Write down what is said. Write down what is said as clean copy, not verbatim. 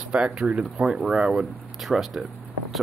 Factory to the point where I would trust it. So.